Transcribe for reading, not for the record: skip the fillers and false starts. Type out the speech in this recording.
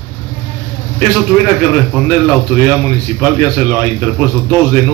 Eso tuviera que responder la autoridad municipal, ya se lo ha interpuesto dos denuncias.